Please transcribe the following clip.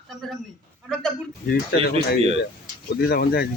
সামনাসামনি। আমরা একটা জিনিসটা দেখুন, ওদিকে যখন যায়।